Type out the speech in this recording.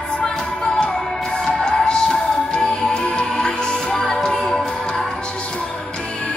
I just wanna be. I just wanna be. I just wanna be.